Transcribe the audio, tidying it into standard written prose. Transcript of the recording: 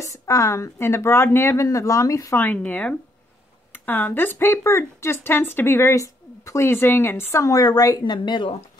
In the broad nib and the Lamy fine nib. This paper just tends to be very pleasing and somewhere right in the middle.